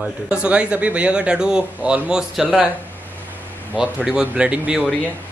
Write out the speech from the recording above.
So guys अभी भैया का टैटू ऑलमोस्ट चल रहा है, बहुत थोड़ी बहुत ब्लीडिंग भी हो रही है।